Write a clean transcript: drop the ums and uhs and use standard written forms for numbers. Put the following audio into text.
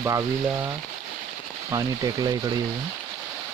बावीला पाणी टेकलं इकडे येऊन.